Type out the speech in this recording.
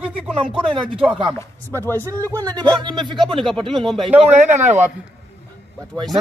Hizi kuna mkono inajitoa kamba. Si but why? Si nilikuwa nimefika hapo nikapata hiyo ng'ombe haiko. Na unaenda nayo wapi? But why?